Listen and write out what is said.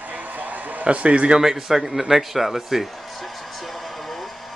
Let's see, is he gonna make the next shot? Let's see.